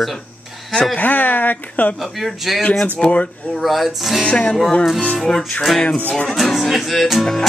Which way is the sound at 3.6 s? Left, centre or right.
Centre.